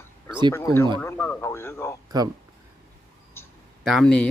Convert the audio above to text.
หลุดไป 10 กว่างวด หลุดมาก็เข้าอีกคือเก่า ครับ ตามนี้